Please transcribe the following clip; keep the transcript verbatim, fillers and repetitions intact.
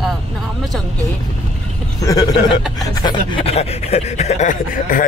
Ờ, nó không, nó sừng chị.